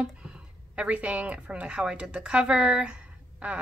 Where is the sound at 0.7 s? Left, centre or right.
Right.